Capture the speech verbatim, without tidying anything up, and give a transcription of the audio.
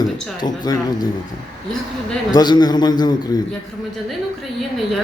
Тобто як Звичайно, так. людина. Так. Як людина. Навіть не громадянин України. Як громадянин України, як